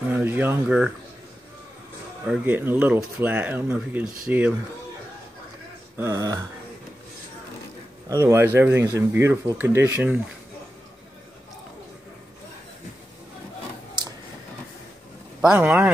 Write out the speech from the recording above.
When I was younger are getting a little flat. I don't know if you can see them. Otherwise, everything's in beautiful condition. Bottom line,